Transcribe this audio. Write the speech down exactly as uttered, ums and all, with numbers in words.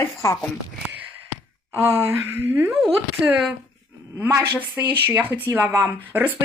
Лайфхаком. А, ну, от, майже все, що я хотіла вам розповісти.